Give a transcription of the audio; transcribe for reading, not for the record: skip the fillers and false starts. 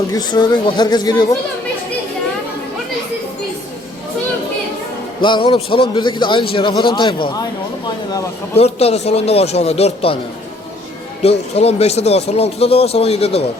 Gir sıraya bak, herkes geliyor bak. Salon 5 değil ya. Orada siz biz. Salon 1. Lan oğlum salon 1'deki de aynı şey. Rafadan Tayfa. Aynı oğlum, aynı daha bak. 4 tane salonda var şu anda. 4 tane. Salon 5'te de var, salon 6'da da var, salon 7'de de var.